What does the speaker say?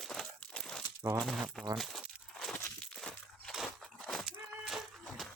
ร้อนนะครับร้อน